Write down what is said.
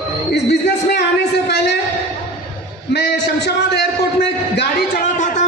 इस बिजनेस में आने से पहले मैं शमशाबाद एयरपोर्ट में गाड़ी चलाता था।